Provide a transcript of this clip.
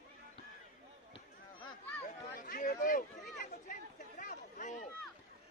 Eto ga, Džemo! Idemo, Džemce, bravo! To.